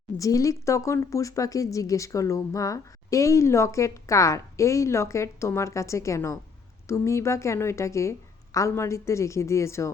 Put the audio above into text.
ঝিলিক তখন পুষ্পাকে জিজ্ঞেস করলো, মা, এই লকেট কার? এই লকেট তোমার কাছে কেন? তুমি বা কেন এটাকে আলমারিতে রেখে দিয়েছ?